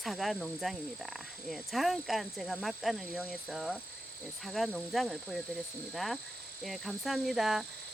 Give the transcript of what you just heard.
사과 농장입니다. 예, 잠깐 제가 막간을 이용해서 사과 농장을 보여드렸습니다. 예, 감사합니다.